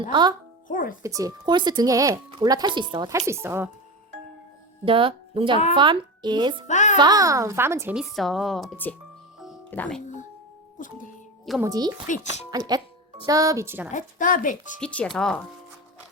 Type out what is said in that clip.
A Horse. 그치. Horse 등에 올라탈 수 있어. 탈 수 있어. The 농장 farm is fun. Farm은 재밌어. 그치? 그 다음에 무섭네. 이건 뭐지? Beach. 아니, at the beach잖아. At the beach. Beach에서.